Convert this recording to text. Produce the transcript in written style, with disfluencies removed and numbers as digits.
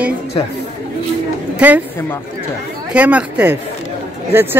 טף. טף? קמח טף. קמח טף. זה.